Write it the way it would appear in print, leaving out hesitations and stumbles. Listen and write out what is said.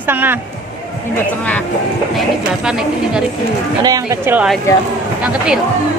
Setengah. Ini 2,5. Nah, ini berapa? Nah, ini 5.000. Ada yang kecil aja. Yang kecil.